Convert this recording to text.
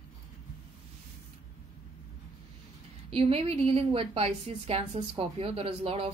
You may be dealing with Pisces, Cancer, Scorpio. There is a lot